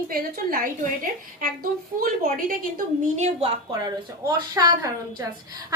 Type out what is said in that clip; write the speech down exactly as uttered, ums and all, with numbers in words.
পেয়ে যাচ্ছ লাইট ওয়েটের, একদম ফুল বডিতে কিন্তু মিনে ওয়ার্ক করা রয়েছে, অসাধারণ জাস্ট।